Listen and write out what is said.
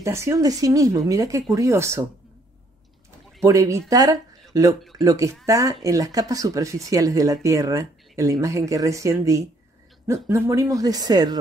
De sí mismo, mira qué curioso. Por evitar lo que está en las capas superficiales de la Tierra, en la imagen que recién di, nos morimos de sed.